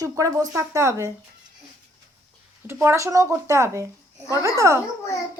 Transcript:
চুপ করে বসে থাকতে হবে, একটু পড়াশোনাও করতে হবে, করবে তো?